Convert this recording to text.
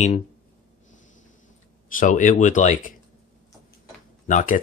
So it would like not get